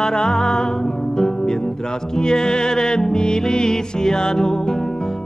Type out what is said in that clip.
Mientras quiere miliciano.